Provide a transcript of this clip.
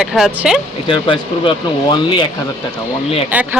লেখা আছে। এটার প্রাইস পড়বে আপনার অনলি 1000 টাকা, অনলি।